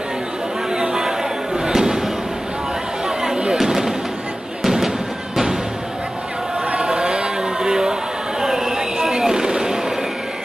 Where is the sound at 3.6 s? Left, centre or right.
Centre.